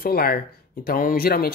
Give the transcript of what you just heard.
Solar. Então, geralmente